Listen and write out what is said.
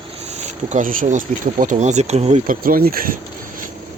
Покажу, що у нас під капотом. У нас є круговий парктронік.